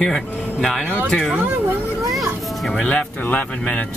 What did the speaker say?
Here, 9:02. When we left. And we left 11 minutes.